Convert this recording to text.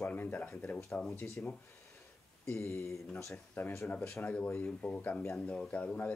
Visualmente a la gente le gustaba muchísimo y no sé, también soy una persona que voy un poco cambiando cada una vez.